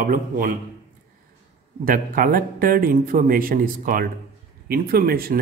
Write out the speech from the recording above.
Problem 1. The collected information is called. Information.